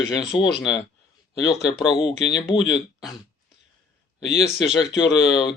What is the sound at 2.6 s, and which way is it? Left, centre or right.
Speech, centre.